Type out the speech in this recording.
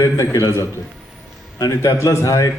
प्रयत्न केला जातोय आणि त्यातलाच हा एक.